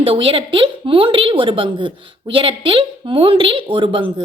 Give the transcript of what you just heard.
இந்த உயரத்தில் மூன்றில் ஒரு பங்கு. உயரத்தில் மூன்றில் ஒரு பங்கு.